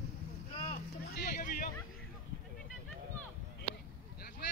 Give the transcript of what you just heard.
Gabi, hein.